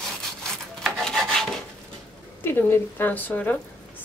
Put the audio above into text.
Dilimledikten sonra